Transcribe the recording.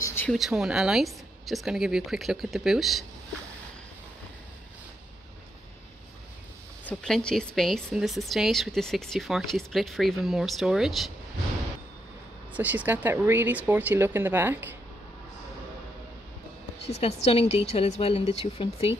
Two-tone alloys. Just going to give you a quick look at the boot. So plenty of space in this estate with the 60-40 split for even more storage. So she's got that really sporty look in the back. She's got stunning detail as well in the two front seats.